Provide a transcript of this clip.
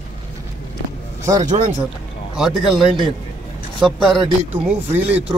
Sir చూడండి sir, Article 19 sub para D, to move freely through.